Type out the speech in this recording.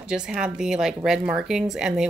Just had the like red markings and they